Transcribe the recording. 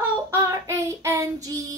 O-R-A-N-G.